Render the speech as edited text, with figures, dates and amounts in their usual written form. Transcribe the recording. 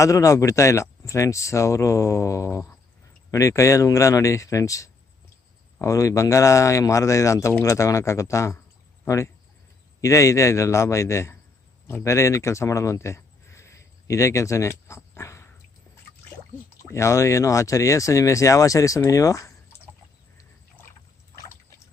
ಆದರೂ ನಾವು ಬಿಡ್ತಾಯಿಲ್ಲ ಫ್ರೆಂಡ್ಸ್. ಅವರು ನೋಡಿ, ಕೈಯಲ್ಲಿ ಉಂಗುರ ನೋಡಿ ಫ್ರೆಂಡ್ಸ್. ಅವರು ಈ ಬಂಗಾರ ಮಾರದೇ ಇದೆ ಅಂತ ಉಂಗುರ ತಗೊಳಕ್ಕಾಗುತ್ತಾ? ನೋಡಿ, ಇದೆ ಇದೆ, ಇದರ ಲಾಭ ಇದೆ. ಅವ್ರು ಬೇರೆ ಏನು ಕೆಲಸ ಮಾಡಲ್ವಂತೆ, ಇದೇ ಕೆಲಸನೇ. ಯಾವ ಏನೋ ಆಚಾರಿ. ಏನು ನಿಮ್ಮ ಹೆಸ್ರು? ಯಾವ ಆಚಾರಿ ಸ್ವಾಮಿ ನೀವು?